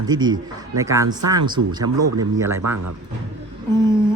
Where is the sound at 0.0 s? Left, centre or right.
Centre.